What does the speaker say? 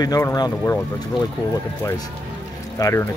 Known around the world, but it's a really cool looking place out here in the